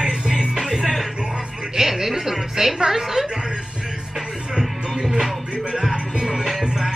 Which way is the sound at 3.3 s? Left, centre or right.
Right.